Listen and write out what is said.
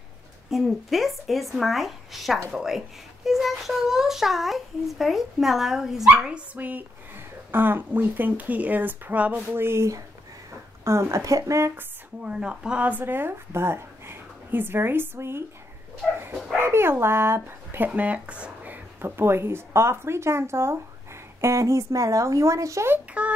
And this is my shy boy. He's actually a little shy. He's very mellow. He's very sweet. We think he is probably a pit mix. We're not positive, but he's very sweet. Maybe a lab pit mix. But boy, he's awfully gentle and he's mellow. You want to shake?